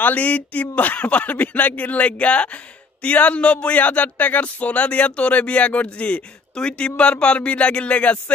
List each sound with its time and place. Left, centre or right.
0.0 s speech: left